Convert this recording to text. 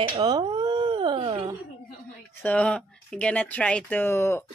Oh. So, I'm gonna try to.